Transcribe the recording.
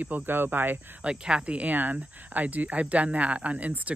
People go by like Kathianne. I've done that on Instagram.